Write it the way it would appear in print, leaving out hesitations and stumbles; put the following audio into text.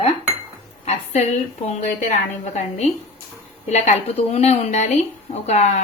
అస్సలు పొంగు అయితే రానివ్వకండి. ఇలా కలుపుతూనే ఉండాలి. ఒక